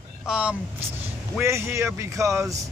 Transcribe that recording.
We're here because